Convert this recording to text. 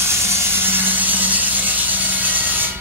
(no speech)